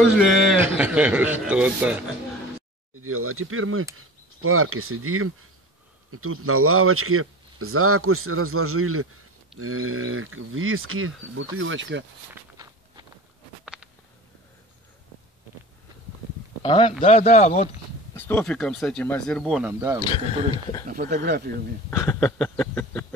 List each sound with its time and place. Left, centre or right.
0.2 s speech: centre
3.0 s speech: right
16.6 s speech: centre
18.1 s speech: centre
20.0 s a sound: centre
20.8 s speech: right
21.9 s a sound: centre